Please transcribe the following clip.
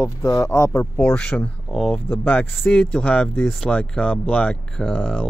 Of the upper portion of the back seat, you'll have this like black